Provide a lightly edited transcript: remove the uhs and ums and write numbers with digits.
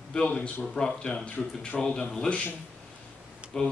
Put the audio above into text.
Buildings were brought down through controlled demolition.